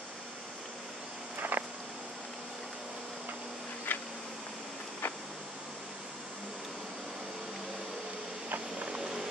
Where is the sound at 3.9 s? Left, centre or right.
Left.